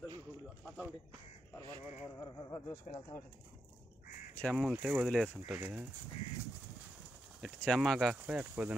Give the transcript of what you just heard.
చెమ్మ ఉంటే వదిలేసి ఉంటుంది. ఇటు చెమ్మ కాకపోయి అటు పొద్దున.